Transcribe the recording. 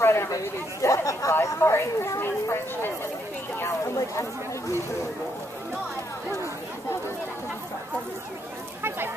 Rider number 275, sorry, Christine French and Congeniality.